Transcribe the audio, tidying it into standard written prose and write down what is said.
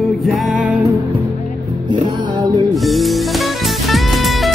Hallelujah.